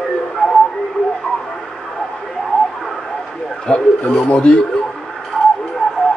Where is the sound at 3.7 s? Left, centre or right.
Centre.